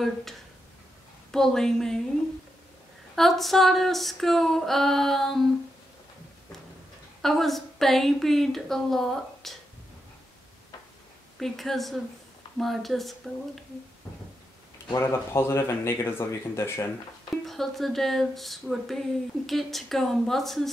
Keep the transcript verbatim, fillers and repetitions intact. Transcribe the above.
Would bully me. Outside of school, um, I was babied a lot because of my disability. What are the positive and negatives of your condition? Positives would be get to go on buses.